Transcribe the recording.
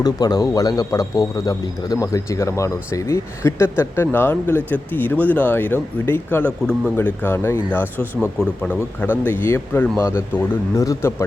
கொடுப்பனவு வழங்கப்பட போகிறது அப்படிங்கிறது மகிழ்ச்சிகரமான ஒரு செய்தி. கிட்டத்தட்ட 4,20,000 இடைக்கால குடும்பங்களுக்கான இந்த அஸ்வெசும கொடுப்பனவு கடந்த ஏப்ரல் மாதத்தோடு நிறுத்தப்பட்டு.